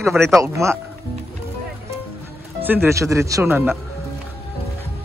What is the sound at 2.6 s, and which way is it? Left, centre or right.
Speech, centre.